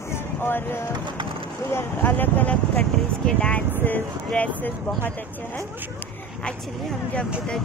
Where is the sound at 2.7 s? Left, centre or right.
Centre; by 5.1 s left.